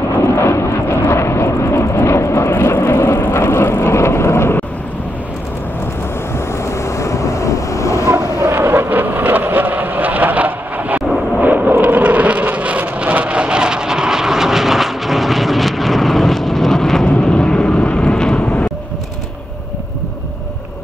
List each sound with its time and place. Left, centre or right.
0.4 s vehicle: left
6.3 s boat: left
8.5 s vehicle: right; by 18.4 s centre
18.4 s vehicle: left